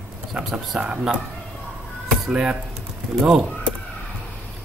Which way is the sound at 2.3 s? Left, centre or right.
Centre.